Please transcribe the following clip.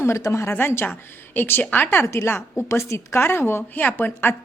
समर्थ महाराजांच्या 108 आरतीला उपस्थित का राहावं हे आपण.